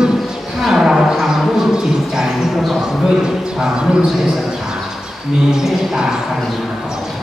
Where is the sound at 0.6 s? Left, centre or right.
Centre.